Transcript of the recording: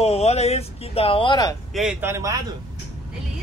Olha isso, que da hora! E aí, tá animado? Delícia!